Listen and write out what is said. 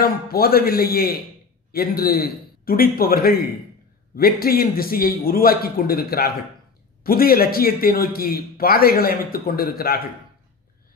போதவில்லையே என்று துடிப்பவர்கள் வெற்றியின் திசையை உருவாக்கி கொண்டிருக்கிறார்கள். புதிய லட்சியத்தை நோக்கி பாதைகளை அமைத்துக் கொண்டிருக்கிறார்கள்.